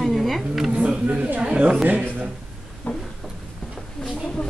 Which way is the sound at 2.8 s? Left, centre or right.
Left.